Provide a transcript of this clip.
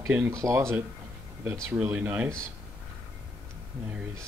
In closet that's really nice. There you